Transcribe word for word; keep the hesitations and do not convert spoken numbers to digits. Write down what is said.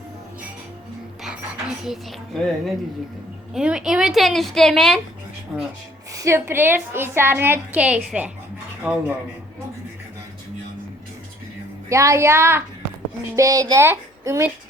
Ben sana ne diyecektim? Ee, ne diyecektin? Üm- Ümit eniştemin Ha. sürpriz internet keyfi. Allah Allah. Ya ya B'de Ümit.